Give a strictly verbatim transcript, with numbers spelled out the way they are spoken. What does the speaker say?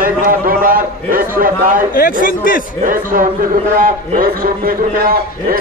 एक बार, दो बार, एक सौ अट्ठाईस, एक सौ उनतीस, एक सौ उनतीस रुपया, एक सौ तीस रुपया।